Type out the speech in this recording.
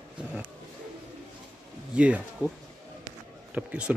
ये आपको टपकेश्वर।